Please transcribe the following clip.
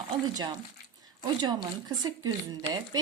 Alacağım. Ocağımın kısık gözünde.